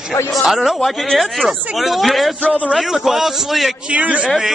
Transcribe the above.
I don't know. Why can't you answer them? You answer all the rest of the questions. You falsely accused me.